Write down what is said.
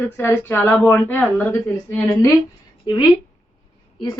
Silk saris చాలా బాగుంటాయి, అందరికీ తెలిసినేనండి ఇవి. ఈ.